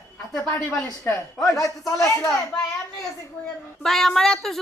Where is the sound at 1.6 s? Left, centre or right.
Left.